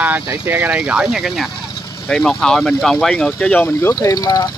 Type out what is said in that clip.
Chạy xe ra đây gửi nha cả nhà. Thì một hồi mình còn quay ngược cho vô mình rước thêm.